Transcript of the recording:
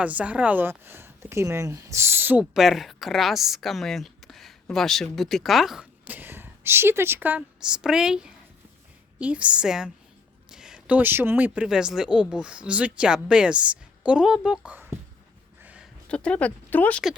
Заграло такими супер красками в ваших бутиках. Щіточка, спрей і все. То, що ми привезли обув, взуття без коробок, то треба трошки.